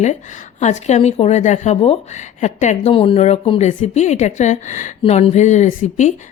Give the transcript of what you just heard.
আজকে আমি করে দেখাবো একটা একদম অন্যরকম রেসিপি। এটা একটা non veg recipe.